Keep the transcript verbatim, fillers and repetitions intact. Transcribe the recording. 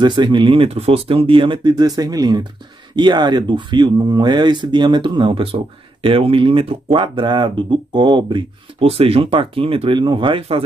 dezesseis milímetros fosse ter um diâmetro de dezesseis milímetros. E a área do fio não é esse diâmetro não, pessoal. É o milímetro quadrado do cobre. Ou seja, um paquímetro ele não vai fazer